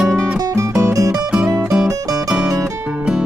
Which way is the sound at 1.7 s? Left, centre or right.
Centre.